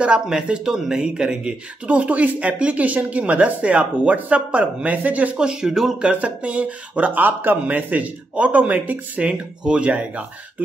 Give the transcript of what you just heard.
आप मैसेज तो नहीं करेंगे। तो दोस्तों इस एप्लीकेशन की मदद से आप व्हाट्सएप पर मैसेजेस को शेड्यूल कर सकते हैं और आपका message automatic send हो जाएगा। तो